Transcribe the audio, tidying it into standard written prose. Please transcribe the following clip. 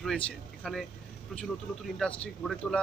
রয়েছে। এখানে প্রচুর নতুন নতুন ইন্ডাস্ট্রি গড়ে তোলা।